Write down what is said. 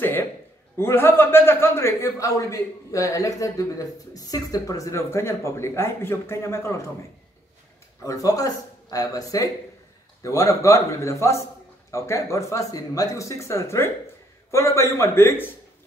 Say, we will have a better country if I will be elected to be the sixth president of Kenya Republic. I, Bishop Kenya Michael Loltome. I will focus, I have said, the word of God will be the first. Okay, God first in Matthew 6:3, followed by human beings.